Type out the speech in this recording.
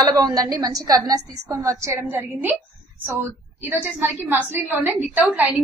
చాలా బాగుందండి. మంచి కర్నస్ తీసుకొని వర్క్ చేయడం జరిగింది. సో ఇది వచ్చేసి మనకి మస్లిన్ లోనే వితౌట్ లైనింగ్.